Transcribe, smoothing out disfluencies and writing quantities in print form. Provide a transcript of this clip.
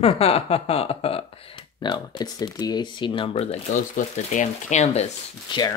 No, it's the DAC number that goes with the damn canvas, Jeremy.